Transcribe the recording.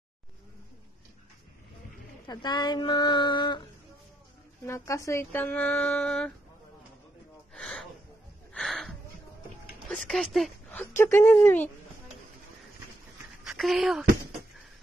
ただいま。お腹すいたな。もしかして北極ネズミ。隠れよう。